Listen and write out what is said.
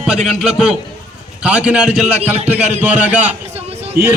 10 గంటలకు కాకినాడ జిల్లా కలెక్టర్ గారి ద్వారాగా ఈ